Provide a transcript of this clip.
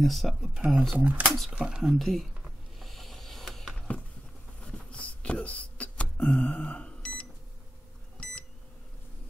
This up, the power's on, that's quite handy. It's just.